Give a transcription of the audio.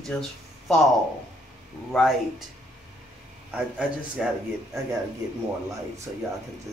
Just fall right. I gotta get more light so y'all can just.